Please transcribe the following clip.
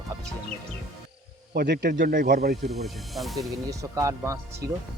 ভাবছি আমি এটাকে। প্রজেক্টের জন্য এই ঘর বাড়ি শুরু করেছে। আমি তৈরি করি, নিজস্ব কাঠ বাঁশ ছিল।